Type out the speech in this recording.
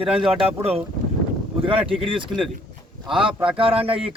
పడ్డప్పుడు ఉదగాల టికెట్ తీసుకున్నది. ఆ ప్రకారంగా ఈ